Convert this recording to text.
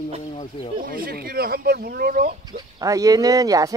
이 새끼는 한 발 물러나? 아, 얘는 야생.